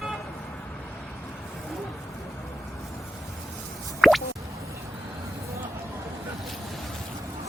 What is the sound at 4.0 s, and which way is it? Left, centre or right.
Music, centre.